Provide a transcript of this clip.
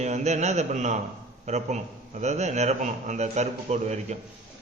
வந்து என்ன இதை பண்ணணும், ரப்பணும், அதாவது நிரப்பணும் அந்த கருப்பு கோடு வரைக்கும்.